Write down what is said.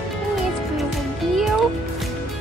Yes, beautiful girl.